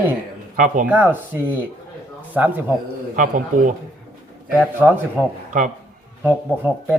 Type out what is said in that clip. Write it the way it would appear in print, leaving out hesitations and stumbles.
ครับผม 94 36 ครับผมปู 82 16 ครับ 6บวก6เป็น